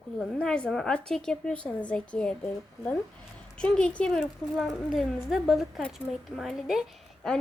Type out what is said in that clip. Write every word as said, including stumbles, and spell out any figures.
Kullanın. Her zaman at çek yapıyorsanız da ikiye bölüp kullanın. Çünkü ikiye bölüp kullandığınızda balık kaçma ihtimali de yani.